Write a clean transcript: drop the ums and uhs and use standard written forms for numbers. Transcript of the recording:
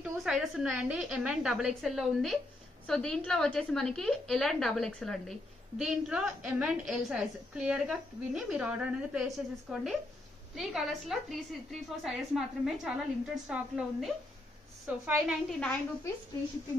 Two sizes ఉన్నాయండి. M and double XL లో ఉంది. సో దీంట్లో వచ్చేసి మనకి L and double XL అండి. దీంట్లో M and L size clear గా విని మీరు ఆర్డర్ అనేది ప్లేస్ చేసేసుకోండి. త్రీ కలర్స్ లో 3-4 సైజెస్ మాత్రమే, చాలా లిమిటెడ్ స్టాక్ లో ఉంది. So 599 rupees free shipping.